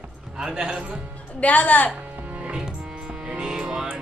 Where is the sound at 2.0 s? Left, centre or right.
Right.